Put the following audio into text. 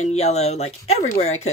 yellow like everywhere I could.